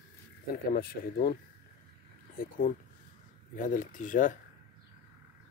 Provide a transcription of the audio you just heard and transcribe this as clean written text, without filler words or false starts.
إذن كما تشاهدون يكون من هذا الاتجاه.